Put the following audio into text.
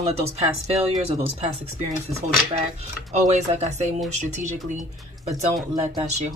Don't let those past failures or those past experiences hold you back. Always, like I say, move strategically, but don't let that shit.